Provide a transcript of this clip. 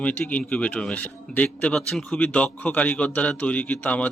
Automatic incubator machine. দেখতে পাচ্ছেন খুবই দক্ষ কারিগর দ্বারা তৈরিকৃত আমাদের।